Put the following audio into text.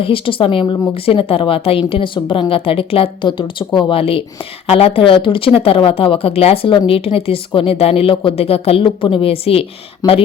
బహిష్టు సమయంలో ముగిసిన తర్వాత ఇంటిని శుభ్రంగా తడి క్లాత్తో తుడుచుకోవాలి. అలా తుడిచిన తర్వాత ఒక గ్లాసులో నీటిని తీసుకొని దానిలో కొద్దిగా కల్లుప్పును వేసి మరియు.